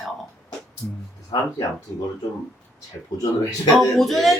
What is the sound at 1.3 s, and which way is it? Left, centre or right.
Speech, left.